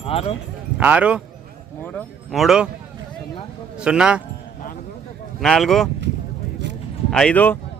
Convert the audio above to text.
6 6 3 3 0 4 4 5.